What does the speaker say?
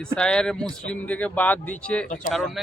SIR মুসলিমদেরকে বাদ দিচ্ছে কারণে।